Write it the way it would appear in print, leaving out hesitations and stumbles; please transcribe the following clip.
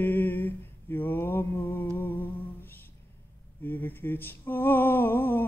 Yomus. Ibkitzor.